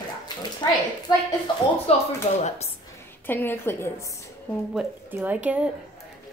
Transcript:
Yeah, so let's try it. It's the old school fruit roll-ups. Technically is. What, do you like it?